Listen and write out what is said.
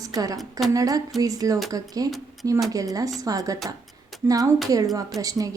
ನಮಸ್ಕಾರ, ಕನ್ನಡ ಕ್ವಿಜ್ ಲೋಕಕ್ಕೆ ನಿಮಗೆಲ್ಲ ಸ್ವಾಗತ. ನಾವು ಕೇಳುವ ಪ್ರಶ್ನೆಗೆ.